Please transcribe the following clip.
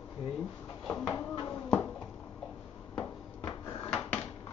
Okay.